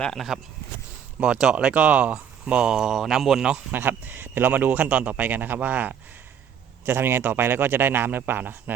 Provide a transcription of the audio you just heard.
แล้วนะครับ บ่อเจาะแล้วก็บ่อน้ำวนเนาะนะครับ เดี๋ยวเรามาดูขั้นตอนต่อไปกันนะครับ ว่า จะทำยังไงต่อไปแล้วก็จะได้น้ำหรือเปล่านะ